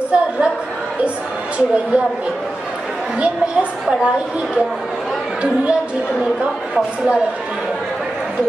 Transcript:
रख इस चिड़ैया पे। ये महज पढ़ाई ही क्या, दुनिया जीतने का हौसला रखती है।